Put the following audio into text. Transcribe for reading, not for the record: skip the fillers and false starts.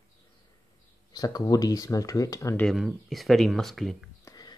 It's like a woody smell to it, and it's very masculine.